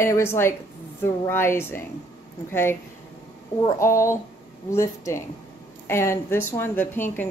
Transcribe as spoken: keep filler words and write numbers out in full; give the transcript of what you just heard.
And it was like the rising, okay? We're all lifting. And this one, the pink and